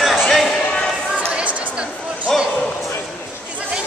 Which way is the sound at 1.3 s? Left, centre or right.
Right.